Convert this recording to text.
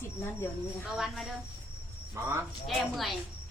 สิทธิ์นั้นเดี๋ยวนี้ ตะวันมาเด้อ มา แก้เมื่อย